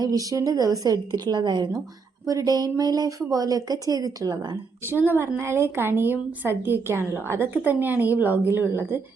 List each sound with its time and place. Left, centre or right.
0.0 s speech: right
2.2 s speech: right
4.9 s a woman's voice: right